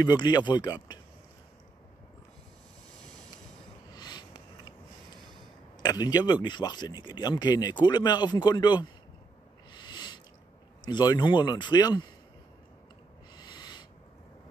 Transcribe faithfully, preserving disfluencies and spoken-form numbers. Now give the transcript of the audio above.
Wirklich Erfolg gehabt. Das sind ja wirklich Schwachsinnige. Die haben keine Kohle mehr auf dem Konto, sollen hungern und frieren.